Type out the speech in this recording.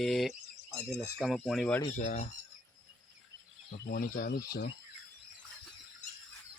એ આજે લસકામાં પાણી વાળ્યું છે, તો પાણી ચાલુ જ છે.